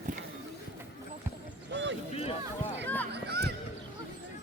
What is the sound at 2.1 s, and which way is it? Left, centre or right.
Speech, left.